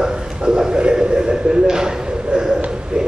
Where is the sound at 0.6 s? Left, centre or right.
Centre.